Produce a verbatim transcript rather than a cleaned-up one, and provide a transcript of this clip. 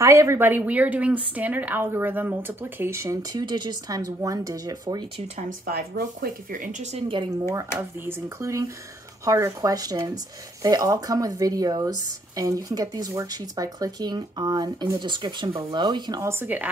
Hi everybody, we are doing standard algorithm multiplication, two digits times one digit, forty-two times five. Real quick, if you're interested in getting more of these, including harder questions, they all come with videos, and you can get these worksheets by clicking on in the description below. You can also get